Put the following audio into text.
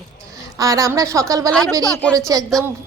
আর আমরা সকালবেলায় বেরিয়ে পড়েছি একদম।